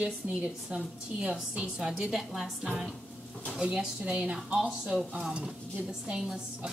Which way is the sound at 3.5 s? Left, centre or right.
Centre.